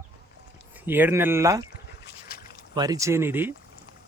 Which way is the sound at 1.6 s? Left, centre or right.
Left.